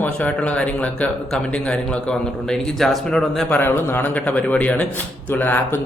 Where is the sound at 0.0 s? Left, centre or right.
Centre.